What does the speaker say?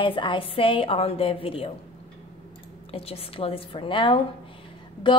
As I say on the video. Let's just close it for now. Go.